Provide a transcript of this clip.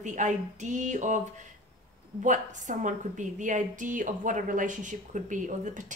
The idea of what someone could be, the idea of what a relationship could be, or the